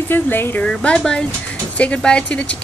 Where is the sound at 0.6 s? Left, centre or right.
Centre.